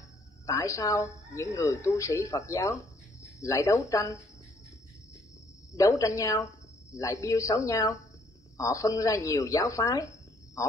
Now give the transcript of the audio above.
Tại sao những người tu sĩ Phật giáo lại đấu tranh nhau, lại bêu xấu nhau? Họ phân ra nhiều giáo phái, họ.